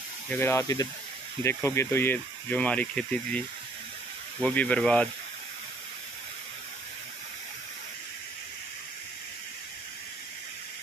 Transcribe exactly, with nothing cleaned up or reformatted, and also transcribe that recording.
अगर आप इधर देखोगे तो ये जो हमारी खेती थी वो भी बर्बाद।